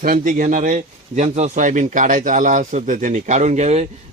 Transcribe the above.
विश्रांती घेणार आहे. ज्यांचं सोयाबीन काढायचं आला असेल तर त्यांनी काढून घ्यावे.